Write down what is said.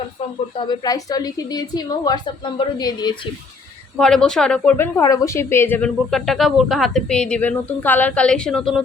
Confirm করতে হবে। প্রাইসটাও লিখে দিয়েছি এবং হোয়াটসঅ্যাপ নাম্বারও দিয়ে দিয়েছি। ঘরে বসে অর্ডার করবেন, ঘরে বসেই পেয়ে যাবেন। বোরকার টাকা বোরকা হাতে পেয়ে দিবেন। নতুন কালার কালেকশন, নতুন।